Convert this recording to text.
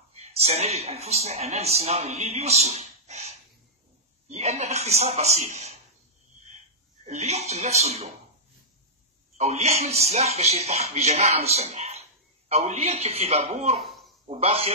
سنجد أنفسنا أمام السيناريو الليبي والسوري. لأن باختصار بسيط، اللي يقتل نفسه اليوم، أو اللي يحمل السلاح باش يلتحق بجماعة مسلحة، أو اللي يركب في بابور وباخرة.